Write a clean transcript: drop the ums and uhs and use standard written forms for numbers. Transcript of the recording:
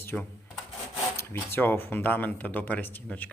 Від цього фундамента до перестіночка.